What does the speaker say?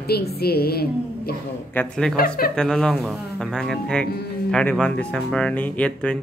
Ting si. Catholic Hospital along lo. Amahang kethek 31 December ni 8:20.